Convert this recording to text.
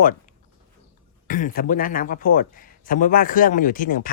ด สมมุตินะน้ำข้าวโพด สมมุติว่าเครื่องมันอยู่ที่